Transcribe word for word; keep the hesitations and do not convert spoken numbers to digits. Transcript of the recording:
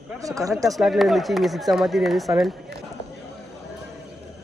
So கரெக்டாக ஸ்லாட்டில் இருந்துச்சு, இங்கே சிக்ஸாக மாற்றிருக்காரு சனல்.